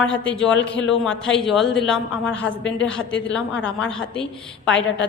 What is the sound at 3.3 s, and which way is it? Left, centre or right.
A woman's voice, centre.